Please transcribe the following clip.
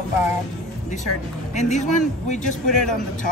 Dessert. And this one, we just put it on the top.